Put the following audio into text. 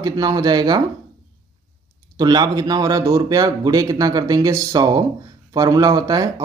कितना हो जाएगा, तो लाभ कितना हो रहा है 2 रुपया गुणे कितना कर देंगे 100, फॉर्मूला होता है।